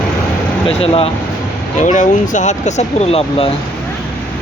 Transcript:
कशाला? एवढ्या उंच हात कसा पुरला आपला?